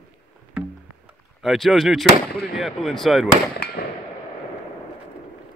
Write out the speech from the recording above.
All right, Joe's new trick, putting the apple in sideways.